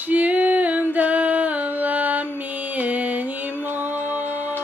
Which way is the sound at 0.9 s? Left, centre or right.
Right.